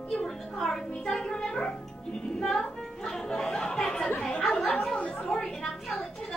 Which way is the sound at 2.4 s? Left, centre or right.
Centre.